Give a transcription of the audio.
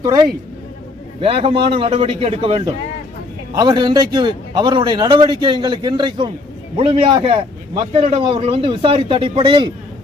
துறை வேகமான நடவடிக்கை எடுக்க வேண்டும். அவர்கள் இன்றைக்கு அவர்களுடைய நடவடிக்கை எங்களுக்கு இன்றைக்கும் முழுமையாக மக்களிடம் அவர்கள் வந்து விசாரித்த அடிப்படையில்.